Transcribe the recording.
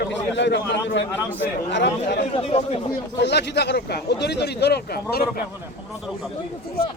আল্লাহ সিধা করো কা ও দড়ি দড়ি ধরো কা।